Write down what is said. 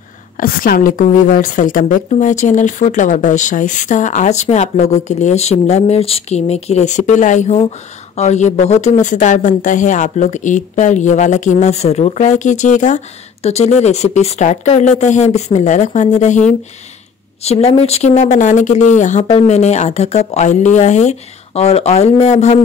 अस्सलाम वालेकुम viewers, welcome back to my channel food lover by Shaista. आज मैं आप लोगों के लिए शिमला मिर्च कीमे की रेसिपी लाई हूँ और ये बहुत ही मज़ेदार बनता है। आप लोग ईद पर ये वाला कीमा ज़रूर ट्राई कीजिएगा। तो चलिए रेसिपी स्टार्ट कर लेते हैं। बिस्मिल्लाहिर्रहमानिर्रहीम। शिमला मिर्च कीमा बनाने के लिए यहाँ पर मैंने आधा कप ऑयल लिया है और ऑयल में अब हम